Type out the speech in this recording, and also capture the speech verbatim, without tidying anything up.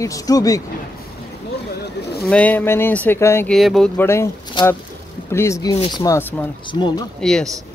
It's too big. मैं मैंने इनसे कहा है कि ये बहुत बड़े हैं, आप please give me small small. Small, no? Yes.